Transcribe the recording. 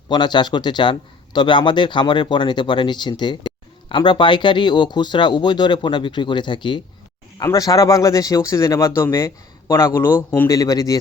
পোনা চাষ করতে চান, তবে আমাদের খামারের পোনা নিতে পারেন নিশ্চিন্তে। আমরা পাইকারি ও খুচরা উভয় দরে পোনা বিক্রি করে থাকি। আমরা সারা বাংলাদেশে অক্সিজেনের মাধ্যমে পোনাগুলো হোম ডেলিভারি দিয়ে।